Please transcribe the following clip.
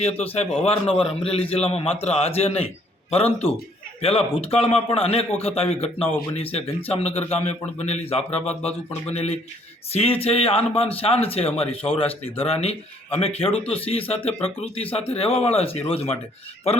તો સાહેબ, અવારનવાર અમરેલી જિલ્લામાં માત્ર આજે નહીં પરંતુ પહેલાં ભૂતકાળમાં પણ અનેક વખત આવી ઘટનાઓ બની છે. ઘનશ્યામનગર ગામે પણ બનેલી, જાફરાબાદ બાજુ પણ બનેલી. સિંહ છે એ આન બાન શાન છે અમારી સૌરાષ્ટ્રની ધરાની. અમે ખેડૂતો સિંહ સાથે, પ્રકૃતિ સાથે રહેવાવાળા છીએ રોજ માટે. પરંતુ